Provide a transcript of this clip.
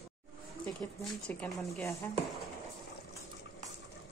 देखिए friend, chicken बन गया है।